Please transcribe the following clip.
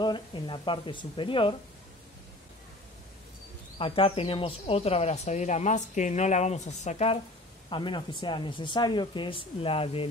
En la parte superior. Acá tenemos otra abrazadera más que no la vamos a sacar a menos que sea necesario, que es la del